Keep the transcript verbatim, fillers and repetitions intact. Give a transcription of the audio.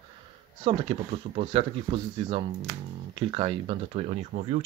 Są takie po prostu pozycje. Ja takich pozycji znam kilka i będę tutaj o nich mówił.